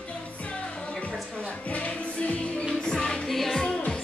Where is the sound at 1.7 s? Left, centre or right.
Left.